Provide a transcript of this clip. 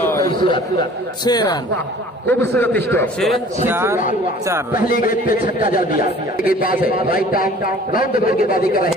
खूबसूरत 6 रन, खूबसूरत स्ट्रोक, 6-4-4। पहली गेंद पे छक्का जड़ दिया। गेंदबाज है right arm round गेंदबाजी कर रहे।